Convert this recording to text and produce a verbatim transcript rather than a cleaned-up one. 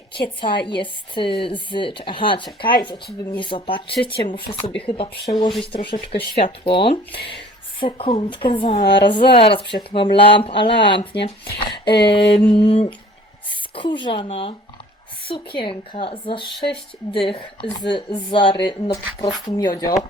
Kieca jest z... Aha, czekajcie, czy wy mnie zobaczycie? Muszę sobie chyba przełożyć troszeczkę światło. Sekundkę, zaraz, zaraz, przecież tu mam lamp, a lamp, nie? Ym, skórzana sukienka za sześć dych z Zary, no po prostu miodzio.